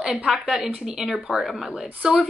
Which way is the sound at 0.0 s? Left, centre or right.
Centre.